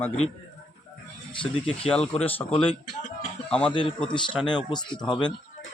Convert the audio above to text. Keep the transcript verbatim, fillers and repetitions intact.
মাগরিব, সেদিকে খেয়াল করে সকলেই আমাদের প্রতিষ্ঠানে উপস্থিত হবেন।